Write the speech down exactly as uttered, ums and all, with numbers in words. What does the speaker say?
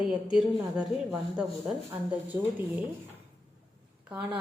திருநகரில் வந்தவுடன் அந்த ஜோதியைக் காண.